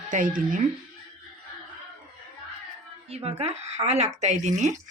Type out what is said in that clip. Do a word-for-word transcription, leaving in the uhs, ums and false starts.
ಹಾಕ್ತಾ ಇದ್ದೀನಿ. ಇವಾಗ ಹಾಲು ಹಾಕ್ತಾ ಇದ್ದೀನಿ.